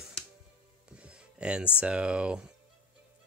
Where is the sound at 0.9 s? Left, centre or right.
Centre.